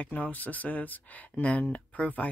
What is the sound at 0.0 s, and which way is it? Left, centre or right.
Speech, left.